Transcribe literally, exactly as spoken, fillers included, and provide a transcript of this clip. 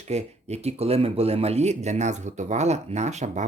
Які, коли ми були малі, для нас готувала наша бабуся.